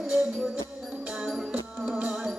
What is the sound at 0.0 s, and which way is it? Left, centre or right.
Music, centre.